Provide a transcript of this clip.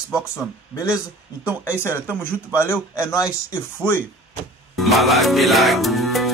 Xbox One, beleza? Então é isso aí, tamo junto, valeu, é nóis e fui! My life be like.